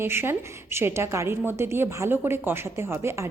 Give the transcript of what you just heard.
সেটা কারির মধ্যে দিয়ে ভালো করে কষাতে হবে। আর